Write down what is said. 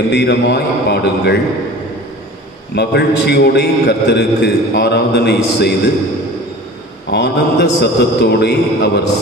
கம்பீரமாய் பாடுங்கள். மகிழ்ச்சியோடே கர்த்தருக்கு ஆராதனை செய்து ஆனந்த சத்தத்தோடே அவர்.